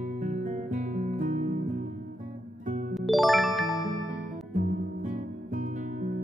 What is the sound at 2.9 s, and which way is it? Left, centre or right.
Music, centre.